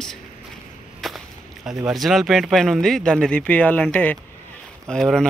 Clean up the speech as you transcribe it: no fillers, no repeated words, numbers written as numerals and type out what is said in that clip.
అది original paint పైన ఉంది. దాన్ని తీపియాలంటే ఎవరైనా.